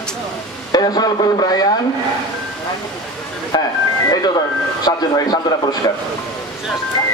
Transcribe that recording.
এহসানুল করিম Ryan, হ্যাঁ এই তো সাতজন ভাই সান্ত্বনা পুরস্কার।